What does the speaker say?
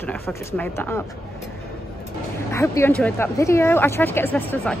Don't know if I've just made that up. I hope you enjoyed that video. I tried to get as best as I